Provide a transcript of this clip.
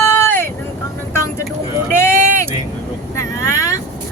ยหนึ่งกล่องหนึ่งกล่องจะดูหมูเด้ง เด้งนะลูก นะ